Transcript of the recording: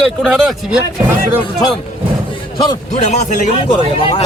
কোন হাটে রাখছি বিয়ে? 500 টাকা সরন সরন। দুটা মাছ লেগে মন করো মামা।